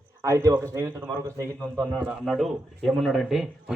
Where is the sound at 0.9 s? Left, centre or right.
Right.